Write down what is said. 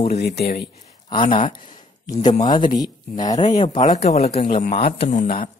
உறுதி தேவை. ஆனால் இந்த மாதிரி நிறைய பழக்க வழக்கங்களை மாற்றணும்னா.